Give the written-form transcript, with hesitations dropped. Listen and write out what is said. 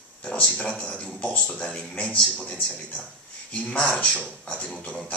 Però si tratta di un posto dalle immense potenzialità. Il marcio ha tenuto lontano.